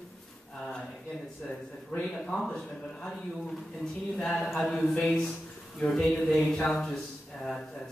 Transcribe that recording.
Again, it's a great accomplishment, but how do you continue that? How do you face your day-to-day challenges at